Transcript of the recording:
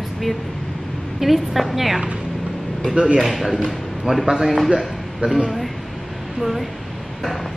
Beauty. Ini strapnya ya? Itu iya talinya. Mau dipasangin juga talinya? Boleh. Boleh.